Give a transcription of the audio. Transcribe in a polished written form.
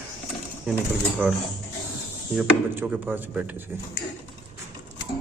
ये निकल गई बाहर, ये अपने बच्चों के पास ही बैठे थे।